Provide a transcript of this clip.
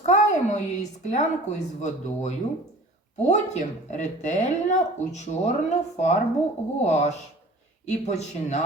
Опускаємо її склянку із водою, потім ретельно у чорну фарбу гуаш і починаємо.